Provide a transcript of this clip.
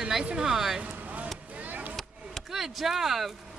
Nice and hard. Good job.